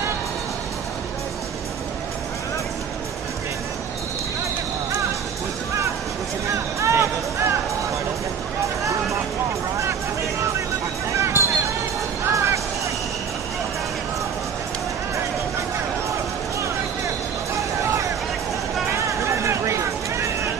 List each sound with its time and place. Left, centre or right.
6.5 s music: right
11.1 s a sound: right
12.3 s music: right
18.9 s vehicle: right